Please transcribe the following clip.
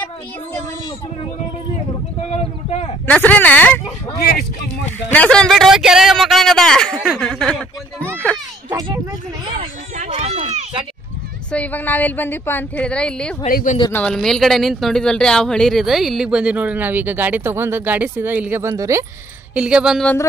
ನಸ್ರಿನ ನಸ್ರಿನ್ ಬಿಟ್ರು ಹೋಗಿ ಕೆರೆಗೆ ಮಕ್ಕಳಂಗದ. ಸೊ ಇವಾಗ ನಾವೆಲ್ಲಿ ಬಂದಿಪ್ಪ ಅಂತ ಹೇಳಿದ್ರೆ ಇಲ್ಲಿ ಹೊಳಿಗೆ ಬಂದಿವ್ರಿ. ನಾವಲ್ಲಿ ಮೇಲ್ಗಡೆ ನಿಂತು ನೋಡಿದ್ವಲ್ರಿ, ಆ ಹೊಳಿರಿ ಇದು. ಇಲ್ಲಿಗೆ ಬಂದಿವಿ ನೋಡ್ರಿ ನಾವೀಗ ಗಾಡಿ ತಗೊಂಡು ಗಾಡಿ ಸೀದಾ ಇಲ್ಲಿಗೆ ಬಂದ್ರಿ. ಇಲ್ಲಿಗೆ ಬಂದ್ವಂದ್ರ.